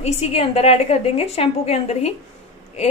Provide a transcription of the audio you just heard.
इसी के अंदर ऐड कर देंगे, शैम्पू के अंदर ही।